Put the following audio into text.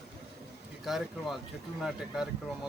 ఈ కార్యక్రమాలు, చెట్లు నాటే కార్యక్రమం.